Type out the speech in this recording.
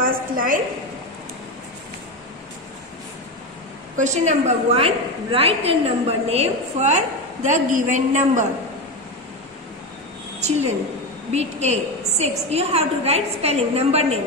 First line. Question number 1. Write the number name for the given number. Children, bit A, 6. You have to write spelling number name.